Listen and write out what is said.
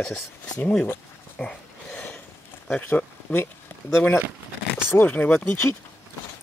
Сейчас я сниму его. Так что вы довольно сложно его отличить.